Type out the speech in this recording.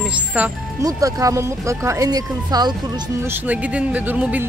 Mutlaka ama mutlaka en yakın sağlık kuruluşuna gidin ve durumu bildirin.